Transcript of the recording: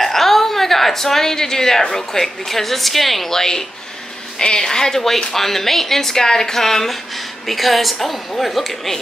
Oh my God, so I need to do that real quick because it's getting late and I had to wait on the maintenance guy to come because, oh Lord, look at me.